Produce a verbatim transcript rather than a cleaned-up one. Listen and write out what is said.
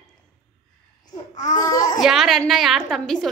யார் அண்ணா யார் தம்பி?